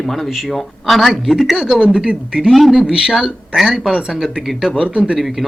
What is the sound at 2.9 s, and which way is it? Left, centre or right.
Speech, right.